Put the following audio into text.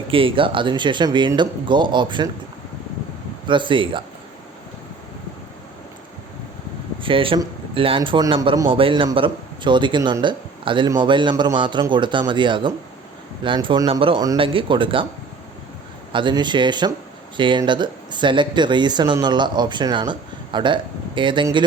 ചെയ്യുക. അതിനുശേഷം വീണ്ടും go option press ചെയ്യുക. ശേഷം ലാൻഡ് ഫോൺ നമ്പറും മൊബൈൽ നമ്പറും ചോദിക്കുന്നുണ്ട്. അതിൽ മൊബൈൽ നമ്പർ മാത്രം കൊടുത്താൽ മതിയാകും. Land phone number ഉണ്ടെങ്കിൽ കൊടുക്കാം. അതിനുശേഷം ചെയ്യേണ്ടത് സെലക്ട് റീസൺ എന്നുള്ള ഓപ്ഷനാണ്. അവിടെ ഏതെങ്കിലും.